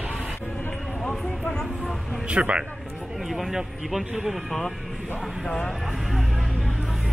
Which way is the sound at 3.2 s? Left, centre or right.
Centre.